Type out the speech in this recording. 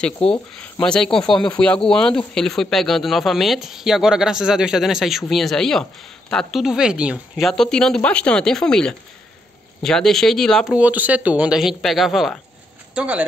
Secou, mas aí conforme eu fui aguando, ele foi pegando novamente. E agora, graças a Deus, tá dando essas chuvinhas aí, ó. Tá tudo verdinho. Já tô tirando bastante, hein, família? Já deixei de ir lá pro outro setor, onde a gente pegava lá. Então, galera,